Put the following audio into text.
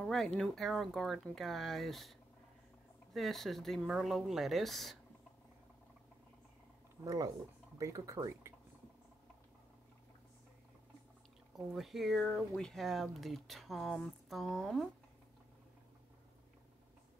All right, new AeroGarden, guys. This is the Merlot lettuce. Merlot, Baker Creek. Over here we have the Tom Thumb.